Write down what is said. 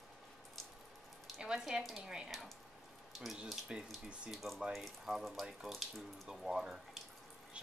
And what's happening right now? We just basically see the light, how the light goes through the water.